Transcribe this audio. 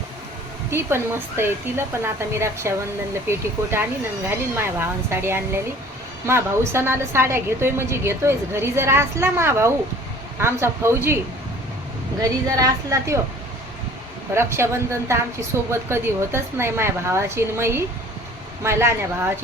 ती पण मस्त आहे. तिला पण आता मी रक्षाबंधनला पेटीकोट आणीन आणि घालीन. माझ्या भावान साडी आणलेली. मा भाऊ सणाला साड्या घेतोय म्हणजे घेतोयच. घरी जर असला मा भाऊ आमचा फौजी, घरी जर असला त्यो, रक्षाबंधन तर आमची सोबत कधी होतच नाही माझ्या भावाची आणि मही, माझ्या लहान्या भावाची.